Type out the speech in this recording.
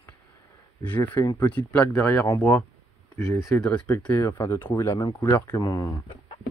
J'ai fait une petite plaque derrière en bois. J'ai essayé de respecter, enfin de trouver la même couleur que mon.